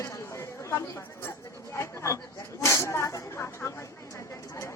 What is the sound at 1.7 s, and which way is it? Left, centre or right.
Chatter, left.